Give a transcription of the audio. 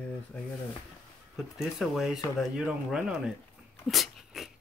Yes, I gotta put this away so that you don't run on it.